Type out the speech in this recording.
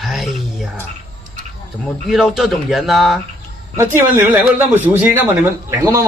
哎呀，怎么遇到这种人呢？那既然你们两个那么熟悉，那么你们两个慢慢。